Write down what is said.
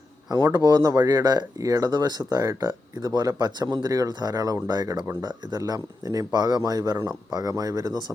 അങ്ങോട്ട് പോകുന്ന വഴിയുടെ ഇടതുവശത്തായിട്ട് ഇതുപോലെ പച്ചമുന്തിരികൾ ധാരാളം ഉണ്ടായി കിടപ്പുണ്ട്. ഇതെല്ലാം ഇനിയും പാകമായി വരണം. പാകമായി വരുന്ന.